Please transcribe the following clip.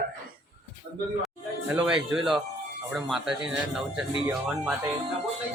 Hello ભાઈ, જોઈ લો, આપણે માતાજીને નવચંડી હવન માટે.